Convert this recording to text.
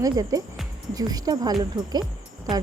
যাতে জুসটা ভালো ঢোকে তার।